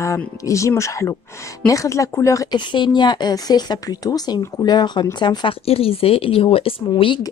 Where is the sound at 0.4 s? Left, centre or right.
Left.